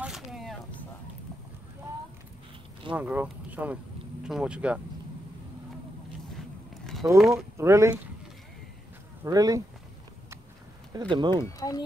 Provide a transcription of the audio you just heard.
Like doing it outside. Come on, girl. Show me. Show me what you got. Oh, really? Really? Look at the moon.